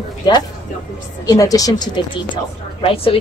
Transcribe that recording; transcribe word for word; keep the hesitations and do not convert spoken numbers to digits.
depth in addition to the detail, right? So.